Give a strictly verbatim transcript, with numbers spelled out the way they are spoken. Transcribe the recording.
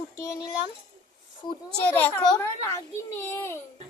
ফুটিয়ে নিলাম, ফুটছে দেখো। রাগি নেই।